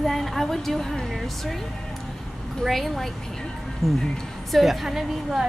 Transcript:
Then I would do her nursery gray and light pink. So it'd kind of be like.